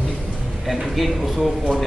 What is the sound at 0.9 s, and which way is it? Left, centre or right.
Speech, centre.